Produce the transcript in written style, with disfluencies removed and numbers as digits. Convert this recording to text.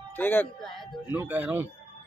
ठीक है। नो कह रहा हूँ।